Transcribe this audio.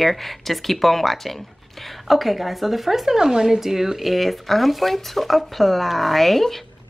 Just keep on watching. Okay guys, so the first thing I'm going to do is I'm going to apply